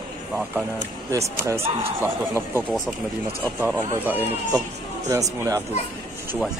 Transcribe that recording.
مع قناة ديسبريس. كما تلاحظوا حنا بالضبط وسط مدينة الدار البيضاء، يعني بالضبط برنس مولاي عبد الله. واحد.